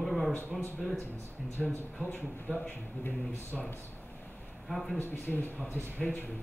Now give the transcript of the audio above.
What are our responsibilities in terms of cultural production within these sites? How can this be seen as participatory?